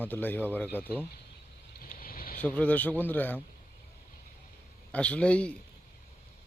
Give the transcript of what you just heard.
রহমতুল্লাহি বাবারাকাতু। সুপ্রিয় দর্শক বন্ধুরা, আসলেই।